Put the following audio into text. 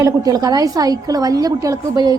കുട്ടികൾക്ക്, അതായത് സൈക്കിൾ വലിയ കുട്ടികൾക്ക്.